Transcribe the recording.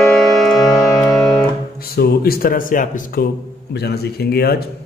सो इस तरह से आप इसको बजाना सीखेंगे आज।